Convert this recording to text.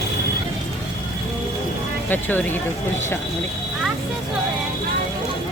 ಕಚೋರಿ, ಇದು ಕುಲ್ಚ ನೋಡಿ.